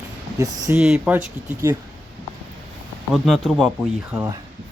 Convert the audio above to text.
Із всієї пачки тільки одна труба поїхала.